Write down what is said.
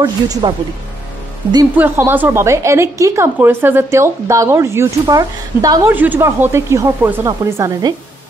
YouTuber বুলি। ডিম্পুৱে সমাজৰ বাবে এনে কি কাম কৰিছে যে তেওঁক ডাঙৰ ইউটিউবাৰ? ডাঙৰ ইউটিউবাৰ হওঁতে কিহৰ প্ৰয়োজন আপুনি জানেনে?